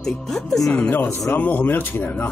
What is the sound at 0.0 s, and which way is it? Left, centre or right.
Speech, centre.